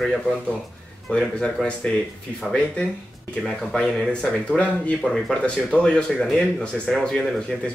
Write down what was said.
Ya pronto poder empezar con este FIFA 20 y que me acompañen en esta aventura. Y por mi parte ha sido todo. Yo soy Daniel, nos estaremos viendo en los siguientes.